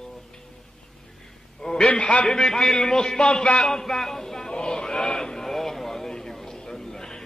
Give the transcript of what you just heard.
بمحبة المصطفى. الله عليه وسلم.